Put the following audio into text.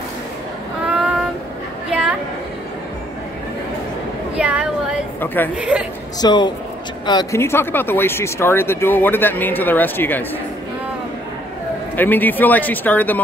Yeah. Yeah, I was. Okay. So, can you talk about the way she started the duel? What did that mean to the rest of you guys? I mean, do you feel like she started the